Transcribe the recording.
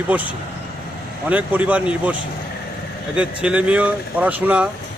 নির্ভরশীল, অনেক পরিবার নির্ভরশীল, এদের ছেলে মেয়ে পড়াশোনা।